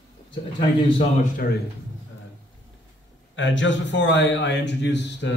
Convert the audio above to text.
Thank you so much, Terry. Just before I introduce